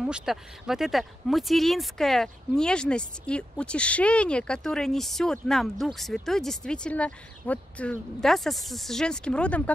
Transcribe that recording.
Что вот эта материнская нежность и утешение, которое несет нам Дух Святой, действительно, вот, да, с женским родом.